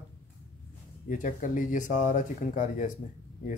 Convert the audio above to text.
ये चेक कर लीजिए, सारा चिकनकारी है इसमें। ये।